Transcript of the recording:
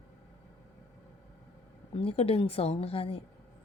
อันนี้ก็ดึงสองนะคะนี่